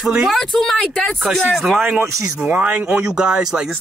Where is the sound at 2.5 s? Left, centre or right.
Right.